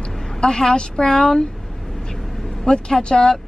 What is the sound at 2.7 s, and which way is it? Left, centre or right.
Speech, centre.